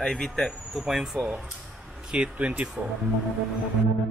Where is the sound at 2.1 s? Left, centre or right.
Right.